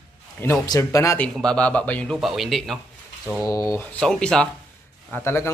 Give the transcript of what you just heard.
Ino-observe pa natin kung bababa ba yung lupa o hindi, no? So, sa umpisa, talagang